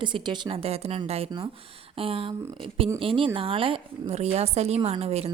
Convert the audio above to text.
ഒരു സിറ്റുവേഷൻ അദ്ദേഹത്തിന് ഉണ്ടായിരുന്നു. പിന്നെ ഇനി നാളെ റിയാസ് സലീമാണ് വരുന്നത്.